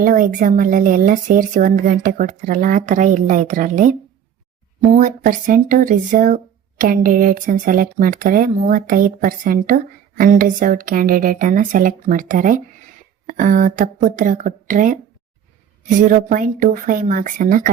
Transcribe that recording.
ಕೆಲವು ಎಕ್ಸಾಮಲ್ಲಿ ಎಲ್ಲ ಸೇರಿಸಿ 1 ಗಂಟೆ ಕೊಡ್ತಾರಲ್ಲ, ಆ ಥರ ಇಲ್ಲ ಇದರಲ್ಲಿ. 30% ರಿಸರ್ವ್ ಕ್ಯಾಂಡಿಡೇಟ್ಸನ್ನು ಸೆಲೆಕ್ಟ್ ಮಾಡ್ತಾರೆ, 35% ಅನ್ರಿಸರ್ವ್ಡ್ ಕ್ಯಾಂಡಿಡೇಟನ್ನು ಸೆಲೆಕ್ಟ್ ಮಾಡ್ತಾರೆ. ತಪ್ಪು ಉತ್ತರ ಕೊಟ್ಟರೆ 0.25 ಮಾರ್ಕ್ಸನ್ನು.